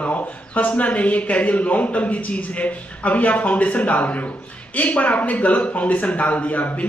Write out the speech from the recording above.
बनाओ, फंसना नहीं है, career long term की चीज है। अभी आप फाउंडेशन डाल रहे हो, एक बार आपने गलत फाउंडेशन डाल दिया,